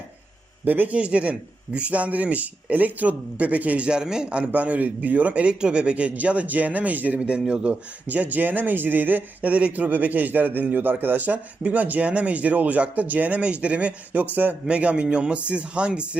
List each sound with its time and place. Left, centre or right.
0.6 s speech: right
0.9 s a man's voice: right
4.5 s a man's voice: right
8.0 s a man's voice: right